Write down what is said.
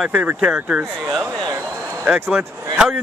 My favorite characters. There you go. Yeah. Excellent. How are you?